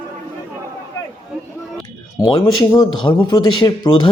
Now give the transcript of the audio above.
ময়মনসিংহ ধর্মপ্রদেশের প্রধান।